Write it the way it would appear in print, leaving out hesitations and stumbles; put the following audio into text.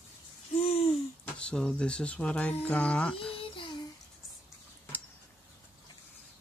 So this is what I got.